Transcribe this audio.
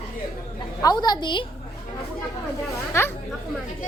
ಹೌದಾದಿ?